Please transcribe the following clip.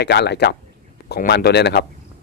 การไหลกลับ ของมันตัวนี้นะครับ